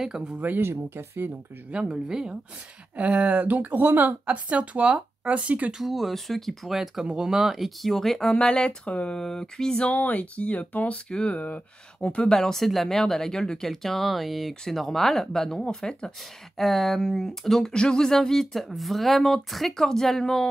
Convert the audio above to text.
Comme vous le voyez, j'ai mon café, donc je viens de me lever. Hein. Donc Romain, abstiens-toi, ainsi que tous ceux qui pourraient être comme Romain et qui auraient un mal-être cuisant et qui pensent que on peut balancer de la merde à la gueule de quelqu'un et que c'est normal. Bah non, en fait. Donc je vous invite vraiment très cordialement.